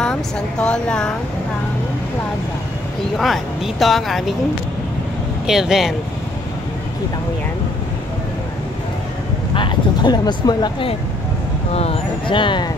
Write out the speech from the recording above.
Santolan Town Plaza. Ayun, dito ang aming event. Kita mo yan? Ah, ito pala mas malaki. Ah, dyan.